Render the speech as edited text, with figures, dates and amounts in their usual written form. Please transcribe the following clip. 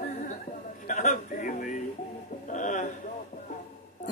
Kabili.